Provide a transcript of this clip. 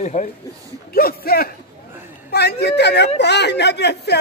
گیوخسے پنجتن پاک نہ دریسے۔